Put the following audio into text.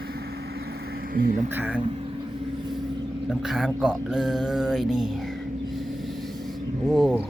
นี่น้ำค้าง น้ำค้างเกาะเลยนี่ โอ้